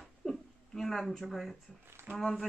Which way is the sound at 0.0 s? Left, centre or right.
Centre.